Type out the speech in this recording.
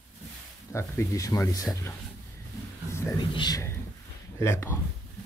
Tak vidíš malý sedlo. Zde vidíš lepo.